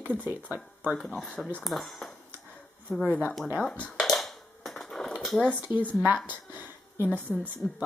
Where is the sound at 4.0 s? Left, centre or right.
Centre.